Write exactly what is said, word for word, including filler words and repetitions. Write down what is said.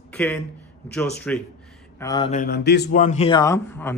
Ken Jostri. And then on this one here, on